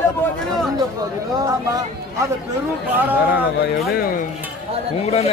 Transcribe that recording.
போதிலும் அது பெரும் பாரா. எப்படியும் உங்க கூட.